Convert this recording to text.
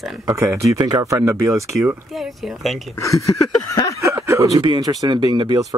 Okay, do you think our friend Nabil is cute? Yeah, you're cute. Thank you. Would you be interested in being Nabil's first